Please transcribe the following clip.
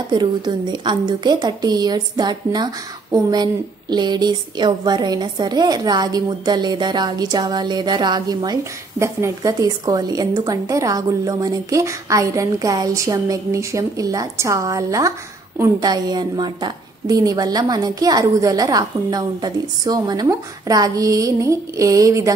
పెరుగుతుంది. అందుకే 30 ఇయర్స్ దాటిన ఉమెన్, లేడీస్ ఎవరైనా సరే రాగి ముద్ద లేదా రాగి జావా లేదా రాగి మల్ట్ డెఫినెట్గా తీసుకోవాలి. ఎందుకంటే రాగుల్లో మనకి iron, calcium, magnesium ఇలా చాలా ఉంటాయి అన్నమాట. దీనివల్ల మనకి అరుగుదల రాకుండా ఉంటుంది. సో మనము రాగిని ఏ విధంగా